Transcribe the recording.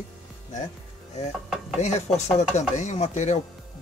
né? É bem reforçada também, um material